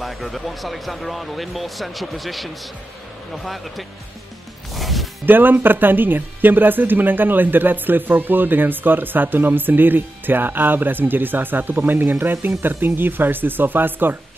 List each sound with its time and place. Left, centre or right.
0.0 s speech: centre
4.7 s music: centre
5.2 s speech: right